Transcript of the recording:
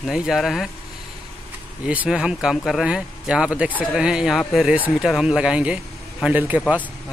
नहीं जा रहे हैं, इसमें हम काम कर रहे हैं। यहाँ पे देख सकते हैं, यहाँ पे रेस मीटर हम लगाएंगे हैंडल के पास।